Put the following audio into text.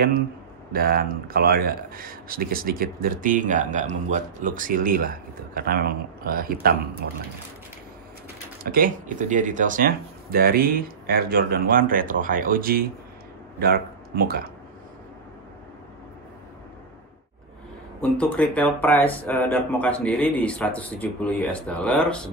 Dan kalau ada sedikit-sedikit dirty nggak membuat look silly lah gitu, karena memang hitam warnanya. Oke, itu dia detailsnya dari Air Jordan 1 Retro High OG Dark Mocha. Untuk retail price Dark Mocha sendiri di 170 US dollar.